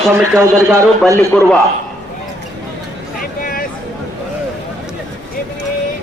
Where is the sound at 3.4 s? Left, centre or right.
Left.